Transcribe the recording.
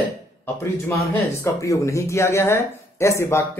अप्रयुज्यमान है, जिसका प्रयोग नहीं किया गया है, ऐसे वाक्य।